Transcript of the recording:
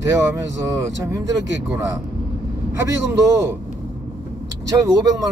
대화하면서 참 힘들었겠구나. 합의금도 처음에 500만.